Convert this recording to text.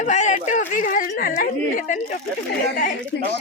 टोपी घालून आला, टोपी घालत आहे.